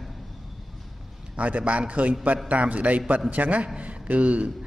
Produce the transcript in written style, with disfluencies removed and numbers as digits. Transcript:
ឲ្យតែបានឃើញពិតតាមសេចក្តីពិតអញ្ចឹងណាគឺ។